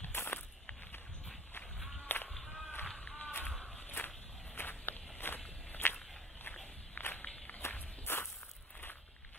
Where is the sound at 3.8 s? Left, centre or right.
Left.